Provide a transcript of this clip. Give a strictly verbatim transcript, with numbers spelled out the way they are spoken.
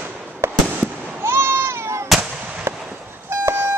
Yeah!